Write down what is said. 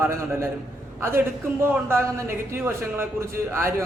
പറയുന്നുണ്ട് എല്ലാവരും. അതെടുക്കുമ്പോൾ ഉണ്ടാകുന്ന നെഗറ്റീവ് വശങ്ങളെക്കുറിച്ച് ആരും.